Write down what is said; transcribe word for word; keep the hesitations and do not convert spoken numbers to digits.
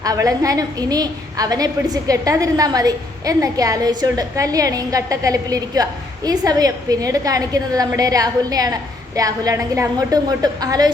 അവളെങ്ങാനും ഇനി അവനെ പിടിച്ച് കെട്ടാതിരുന്നാൽ മതി എന്നൊക്കെ ആലോചിച്ചുകൊണ്ട് കല്യാണിയും കട്ടക്കലിപ്പിലിരിക്കുക. ഈ സമയം പിന്നീട് കാണിക്കുന്നത് നമ്മുടെ രാഹുലിനെയാണ്. രാഹുലാണെങ്കിൽ അങ്ങോട്ടും ഇങ്ങോട്ടും ആലോചിച്ച്.